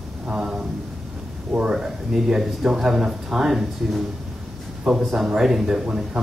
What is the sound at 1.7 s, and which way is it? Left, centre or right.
Speech, centre.